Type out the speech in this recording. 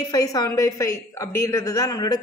5 7/5 அப்படின்றது தான் நம்மளோட.